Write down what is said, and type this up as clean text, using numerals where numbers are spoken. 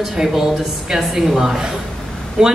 Table discussing life. One